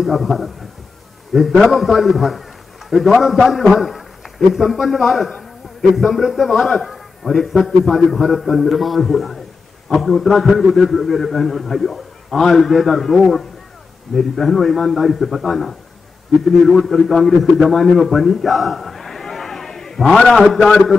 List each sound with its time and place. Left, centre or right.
0.0 s a man's voice: centre
20.2 s a man's voice: centre